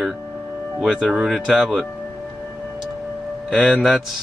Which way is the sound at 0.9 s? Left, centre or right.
Centre.